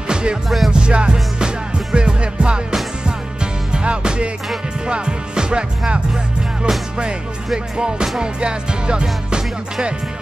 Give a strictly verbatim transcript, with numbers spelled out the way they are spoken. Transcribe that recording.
Give real shots, the real hip hop. Out there getting props, Wreck House, close range, Big Bone Tone Gas Productions, B U K.